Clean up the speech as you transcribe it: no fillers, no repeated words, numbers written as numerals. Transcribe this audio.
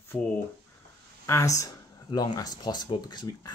for as long as possible because we